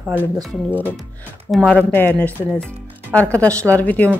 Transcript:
Halinde sunuyorum. Umarım beğenirsiniz. Arkadaşlar, videomu